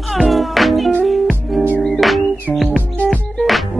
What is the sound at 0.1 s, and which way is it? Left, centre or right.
Music, centre.